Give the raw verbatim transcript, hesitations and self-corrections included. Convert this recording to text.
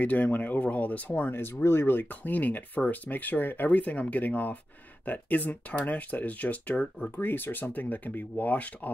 Be doing when I overhaul this horn is really, really cleaning it first. Make sure everything I'm getting off that isn't tarnished, that is just dirt or grease or something that can be washed off.